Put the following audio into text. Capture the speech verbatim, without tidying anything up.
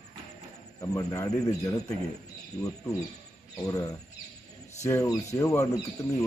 ನಮ್ಮ ನಾಡಿನ ಜನತೆಗೆ ಇವತ್ತು ಅವರ ಸೇವೆ ಸೇವಾ ಅನ್ನೋಕ್ಕಿಂತ.